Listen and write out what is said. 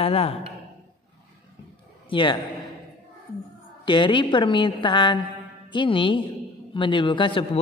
Ya, dari permintaan ini menimbulkan sebuah